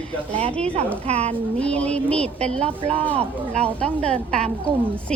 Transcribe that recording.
และที่สำคัญมี limit เป็นรอบๆ เราต้องเดินตามกลุ่ม